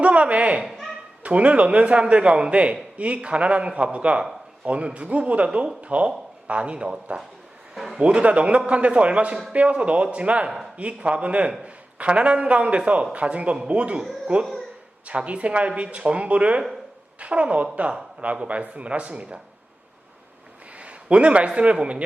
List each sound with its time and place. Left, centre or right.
0.0 s speech: right
0.6 s a sound: centre
1.2 s speech: right
5.5 s speech: centre
5.8 s speech: right
20.7 s a man's voice: right